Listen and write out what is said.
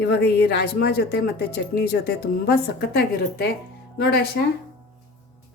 ಇವಾಗ ಈ ರಾಜ್ಮಾ ಜೊತೆ ಮತ್ತು ಚಟ್ನಿ ಜೊತೆ ತುಂಬ ಸಖತ್ತಾಗಿರುತ್ತೆ ನೋಡಾಶಾ.